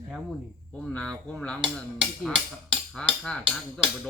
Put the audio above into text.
แถวหมู่นี่ ผมหน้าผมหลังนั่นขาคาดหักต้องไป